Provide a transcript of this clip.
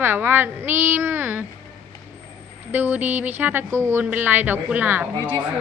แบบว่านิ่ม ดูดีมีชาติตระกูลเป็นลายดอกกุหลาบ Beautiful.